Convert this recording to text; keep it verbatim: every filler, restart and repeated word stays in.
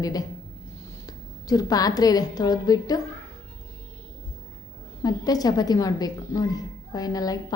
ಇದೆ. ಚೂರು ಪಾತ್ರೆ ಇದೆ, ತೊಳೆದ್ಬಿಟ್ಟು ಮತ್ತೆ ಚಪಾತಿ ಮಾಡಬೇಕು. ನೋಡಿ, ಫೈನಲಾಗಿ.